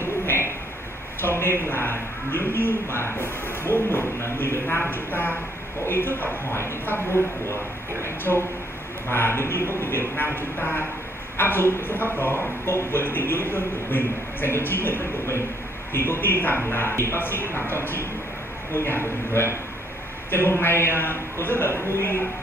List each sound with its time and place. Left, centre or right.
0.0 s bird: left
1.2 s a man's voice: left